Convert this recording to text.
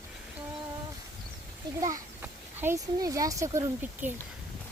इकडं हायच नाही जास्त करून पिके.